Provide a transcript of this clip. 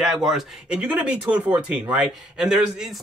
Jaguars, and you're going to be 2-14, right? And it's